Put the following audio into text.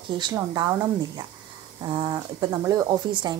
ലൊക്കേഷനിൽ ഉണ്ടാവണം എന്നില്ല. ഇപ്പം നമ്മൾ ഓഫീസ് ടൈം.